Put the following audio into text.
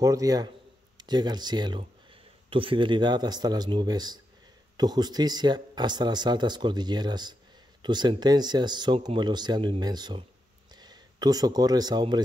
Misericordia llega al cielo, tu fidelidad hasta las nubes, tu justicia hasta las altas cordilleras, tus sentencias son como el océano inmenso. Tú socorres a hombres.